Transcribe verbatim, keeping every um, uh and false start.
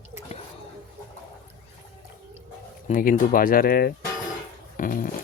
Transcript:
আপনি কিন্তু বাজারে।